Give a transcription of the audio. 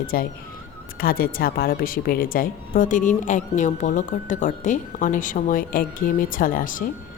যায়, কাজের চাপ আরও বেশি বেড়ে যায়। প্রতিদিন এক নিয়ম ফলো করতে করতে অনেক সময় একঘেয়েমি চলে আসে।